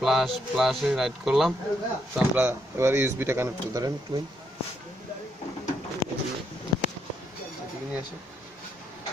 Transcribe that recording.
প্লাসে রাইট করলাম। তো আমরা এবার ইউএসবিটা কানেক্ট করে ধরেন টুইন এদিকে নিয়ে আসে।